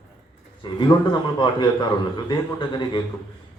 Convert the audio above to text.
ചെവി കൊണ്ട് നമ്മൾ പാട്ട് കേൾക്കാറുണ്ട്, ഹൃദയം കൊണ്ട് എങ്ങനെ കേൾക്കും?